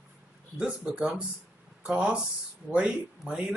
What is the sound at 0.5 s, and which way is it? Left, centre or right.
Speech, centre.